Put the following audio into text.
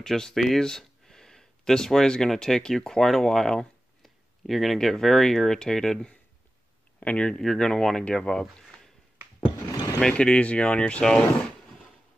Just these. This way is going to take you quite a while. You're going to get very irritated, and you're going to want to give up. Make it easy on yourself.